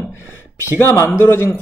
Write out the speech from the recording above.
B가 만들어진